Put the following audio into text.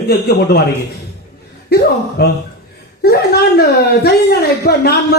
எங்க எங்க போட்டு வாரீங்க? இதோ நான் தெரியும் தானே. இப்ப நான்.